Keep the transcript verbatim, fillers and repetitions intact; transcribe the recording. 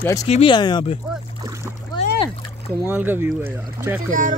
Jet ski भी आए यहाँ पे। कमाल का व्यू है यार, चेक करो।